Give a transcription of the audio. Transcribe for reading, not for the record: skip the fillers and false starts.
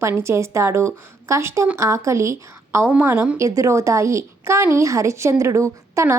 పనిచేస్తాడు. కష్టం, ఆకలి, అవమానం ఎదురవుతాయి. కానీ హరిశ్చంద్రుడు తన